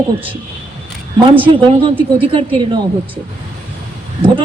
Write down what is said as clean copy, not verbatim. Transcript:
করছি, মানুষের গণতান্ত্রিক অধিকার কেড়ে নেওয়া হচ্ছে। ভোটার।